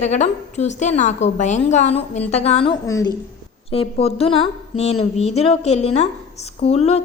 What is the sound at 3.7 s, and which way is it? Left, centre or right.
A woman's voice, left.